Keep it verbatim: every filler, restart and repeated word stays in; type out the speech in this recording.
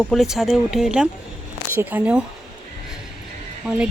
ওপরে ছাদে উঠে এলাম, সেখানেও অনেক।